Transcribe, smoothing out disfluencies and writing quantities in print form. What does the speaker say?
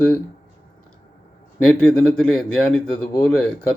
நேற்றைய தினத்திலே தியானித்தது போல.